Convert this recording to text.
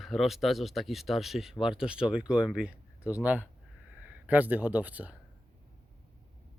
Rozstać od takich starszych, wartościowych gołębi. To zna każdy hodowca.